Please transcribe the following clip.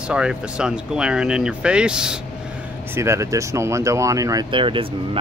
Sorry if the sun's glaring in your face. See that additional window awning right there? It is